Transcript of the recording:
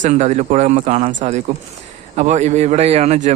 ഉണ്ട്, അതിൽ കൂടെ നമുക്ക് കാണാൻ സാധിക്കും. അപ്പോൾ ഇവിടെയാണ്.